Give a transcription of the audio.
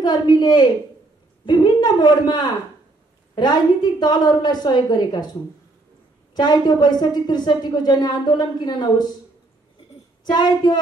कर्मीले विभिन्न मोडमा राजनीतिक दलहरूलाई सहयोग गरेका छौँ, चाहे त्यो 62-63को जनआन्दोलन किन नहोस्, चाहे त्यो।